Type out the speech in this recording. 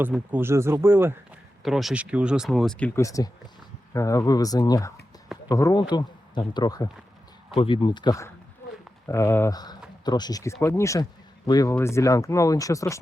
Розмітку вже зробили, трошечки ужаснули з кількості вивезення ґрунту, там трохи по відмітках трошечки складніше виявилась ділянка, ну, але нічого страшного.